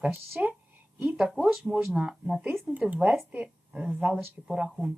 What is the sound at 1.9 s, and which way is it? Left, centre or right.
Speech, centre.